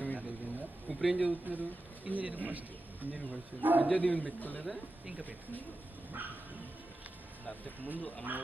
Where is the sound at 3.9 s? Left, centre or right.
Left.